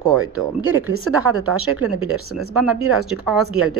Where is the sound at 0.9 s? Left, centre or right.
Right.